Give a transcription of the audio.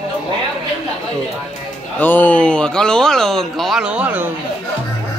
Ồ, có lúa luôn, có lúa luôn.